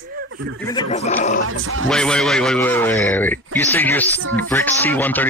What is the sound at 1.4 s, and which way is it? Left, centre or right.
Speech, right.